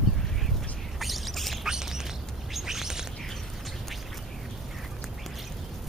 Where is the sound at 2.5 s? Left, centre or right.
Centre.